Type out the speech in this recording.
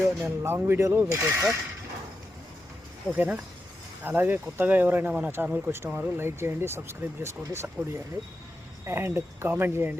నేను లాంగ్ వీడియోలో పెట్టేస్తా, ఓకేనా? అలాగే కొత్తగా ఎవరైనా మన ఛానల్కి వచ్చిన వారు లైక్ చేయండి, సబ్స్క్రైబ్ చేసుకోండి, సపోర్ట్ చేయండి అండ్ కామెంట్ చేయండి.